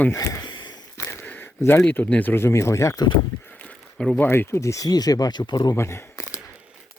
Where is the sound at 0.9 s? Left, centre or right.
Left.